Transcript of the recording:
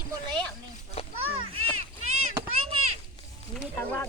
บ่แล้วนี่ มีทางว่า